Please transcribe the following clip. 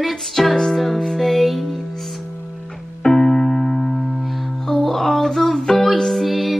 It's just a phase. Oh, all the voices.